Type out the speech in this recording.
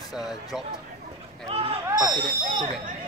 Dropped and we considered too bad.